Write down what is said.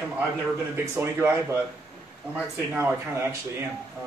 I've never been a big Sony guy, but I might say now I kind of actually am.